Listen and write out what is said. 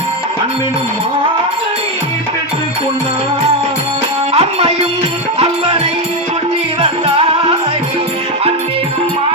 அன்பினும் மாங்கனி பெற்றுக் கொண்டாய். அம்மையும் அப்பனை சுற்றி வந்தாய். அன்பெனும்.